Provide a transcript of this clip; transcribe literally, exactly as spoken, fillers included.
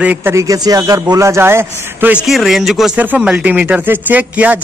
एक तरीके से अगर बोला जाए तो इसकी रेंज को सिर्फ मल्टीमीटर से चेक किया।